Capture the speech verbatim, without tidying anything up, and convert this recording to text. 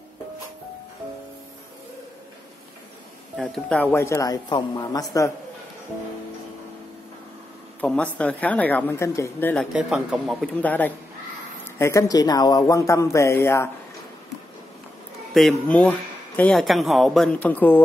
À, chúng ta quay trở lại phòng master. Phòng master khá là rộng anh các anh chị. Đây là cái phần cộng một của chúng ta ở đây. Thì các anh chị nào quan tâm về tìm mua cái căn hộ bên phân khu.